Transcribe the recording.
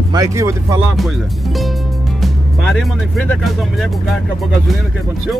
Maiquinho, vou te falar uma coisa. Paremos na frente da casa da mulher com o carro acabou a gasolina, o que aconteceu?